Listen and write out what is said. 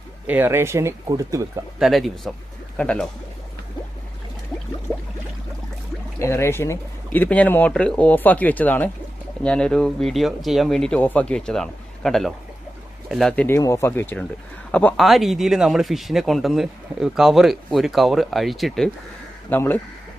Aeration കൊടുത്തു വെക്കുക തലേ ദിവസം. കണ്ടല്ലോ, എയറേഷന് ഇതിപ്പോൾ ഞാൻ മോട്ടർ ഓഫാക്കി വെച്ചതാണ്. ഞാനൊരു വീഡിയോ ചെയ്യാൻ വേണ്ടിയിട്ട് ഓഫാക്കി വെച്ചതാണ്. കണ്ടല്ലോ, എല്ലാത്തിൻ്റെയും ഓഫാക്കി വെച്ചിട്ടുണ്ട്. അപ്പോൾ ആ രീതിയിൽ നമ്മൾ ഫിഷിനെ കൊണ്ടുവന്ന് ഒരു കവറ് അഴിച്ചിട്ട് നമ്മൾ